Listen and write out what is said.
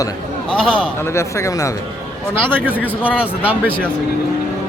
তাহলে ব্যবসা কেমন হবে? ও না দেখেছি, কিছু করার আছে, দাম বেশি আছে।